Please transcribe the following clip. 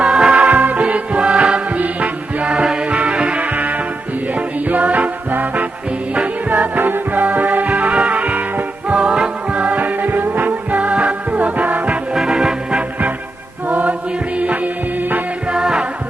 ด้วยความยิ่งใหญ่ เกียรติยศศักดิ์ศรีรับไกร ของไทยรู้นามทั่วบางเขต โพธิรี ราช